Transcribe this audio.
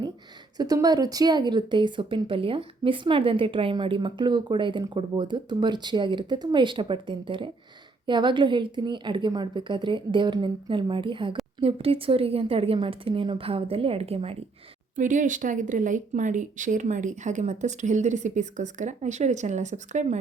So ತುಂಬ ರುಚಿಯಾಗಿರುತ್ತೆ ಈ ಸೊಪ್ಪಿನ ಪಲ್ಯ. ಮಿಸ್ ಮಾಡ್ದಂತೆ ಟ್ರೈ ಮಾಡಿ. ಮಕ್ಕಳಿಗೂ ಕೂಡ ಇದನ್ನು ಕೊಡ್ಬೋದು. ತುಂಬ ರುಚಿಯಾಗಿರುತ್ತೆ, ತುಂಬ ಇಷ್ಟಪಟ್ಟು ತಿಂತಾರೆ. ಯಾವಾಗಲೂ ಹೇಳ್ತೀನಿ, ಅಡುಗೆ ಮಾಡಬೇಕಾದ್ರೆ ದೇವ್ರ ನೆನಪಿನಲ್ಲಿ ಮಾಡಿ, ಹಾಗೂ ನೀವು ಪ್ರೀತಿಸೋರಿಗೆ ಅಂತ ಅಡುಗೆ ಮಾಡ್ತೀನಿ ಅನ್ನೋ ಭಾವದಲ್ಲಿ ಅಡುಗೆ ಮಾಡಿ. ವಿಡಿಯೋ ಇಷ್ಟ ಆಗಿದ್ದರೆ ಲೈಕ್ ಮಾಡಿ, ಶೇರ್ ಮಾಡಿ, ಹಾಗೆ ಮತ್ತಷ್ಟು ಹೆಲ್ದಿ ರೆಸಿಪೀಸ್ಗೋಸ್ಕರ ಐಶ್ವರ್ಯ ಚಾನಲ್ನ ಸಬ್ಸ್ಕ್ರೈಬ್ ಮಾಡಿ.